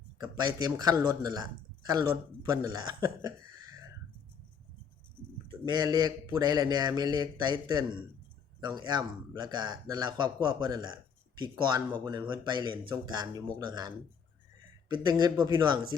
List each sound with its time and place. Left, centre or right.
0.2 s a man's voice: centre
5.6 s a man's voice: centre